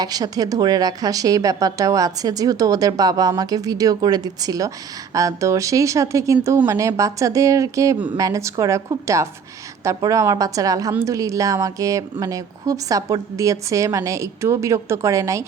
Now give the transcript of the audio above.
একসাথে ধরে রাখা সেই ব্যাপারটাও আছে, যেহেতু ওদের বাবা আমাকে ভিডিও করে দিচ্ছিল। তো সেই সাথে কিন্তু মানে বাচ্চাদেরকে ম্যানেজ করা খুব টাফ। তারপরে আমার বাচ্চারা আলহামদুলিল্লাহ আমাকে মানে খুব সাপোর্ট দিয়েছে, মানে একটুও বিরক্ত করে নাই।